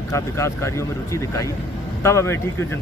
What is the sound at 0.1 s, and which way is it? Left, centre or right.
A man's voice, centre.